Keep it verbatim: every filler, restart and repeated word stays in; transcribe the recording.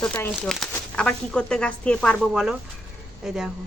এঁচোড় আবার কি করতে গাছ থেকে পারবো বলো? এই দেখো।